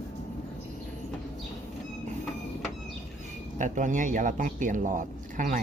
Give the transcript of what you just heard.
แต่ตัวนี้เดี๋ยวเราต้องเปลี่ยนหลอดข้างใน